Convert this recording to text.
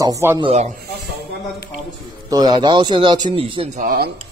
扫翻了啊！他扫翻他就爬不起来。对啊，然后现在要清理现场。